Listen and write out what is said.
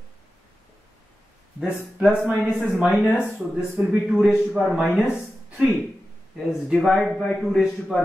This plus minus is minus, so this will be 2 raised to power minus 3 is divided by 2 raised to power